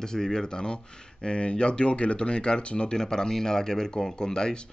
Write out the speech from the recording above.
Se divierta, ¿no? Ya os digo que Electronic Arts no tiene para mí nada que ver con DICE.